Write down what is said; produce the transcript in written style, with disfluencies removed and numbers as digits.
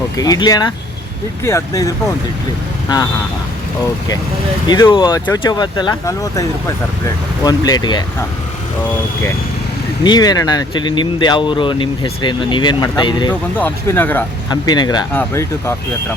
Okay, idli ಅಣ್ಣ? ಇಡ್ಲಿ 15 ರೂಪಾಯಿ ಒಂದು ಇಡ್ಲಿ. ಹಾಂ ಹಾಂ ಹಾಂ ಓಕೆ. ಇದು ಚೌಚೌ ಬಾತಲ್ಲ? 45 ರೂಪಾಯಿ ಸರ್ ಪ್ಲೇಟ್. ಒಂದು ಪ್ಲೇಟ್ಗೆ? ಹಾಂ. ಓಕೆ. ನೀವೇನಣ್ಣ ಆ್ಯಕ್ಚುಲಿ ನಿಮ್ದು ಯಾವ ಊರು, ನಿಮ್ಮ ಹೆಸರೇನು, ನೀವೇನು ಮಾಡ್ತಾ ಇದ್ರಿ? ನಮ್ದು ಬಂದು ಹಂಪಿ ನಗರ. ಹಂಪಿ ನಗರ. ಹಾಂ, ಬೈಟು ಕಾಫಿ ಹತ್ರ.